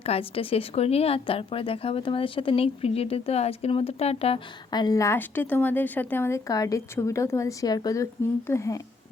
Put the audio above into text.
কাজটা শেষ করে নিই, আর তারপরে দেখা হবে তোমাদের সাথে নেক্সট ভিডিওতে। তো আজকের মতো টাটা। আর লাস্টে তোমাদের সাথে আমাদের কার্ডের ছবিটাও তোমাদের শেয়ার করে দেবো, কিন্তু হ্যাঁ।